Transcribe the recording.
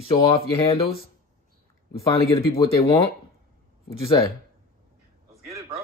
Show off your handles. We finally get the people what they want. What you say? Let's get it, bro.